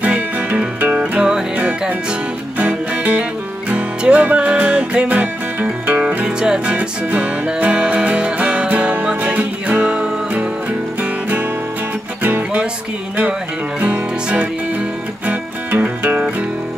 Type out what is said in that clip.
नहेर कान्छी मलाई त्यो बाँकैमा विचार मलाई मन त के हो मस्की नहेर त्यसरी।